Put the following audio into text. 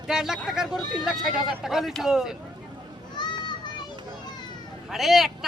1.5 লাখ টাকার গরু 3,60,000 টাকা আপনি চাচ্ছেন। আরে একটা।